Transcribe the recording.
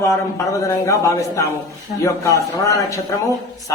వారం పర్వదినంగా భావిస్తాము. ఈ యొక్క శ్రవణ నక్షత్రము.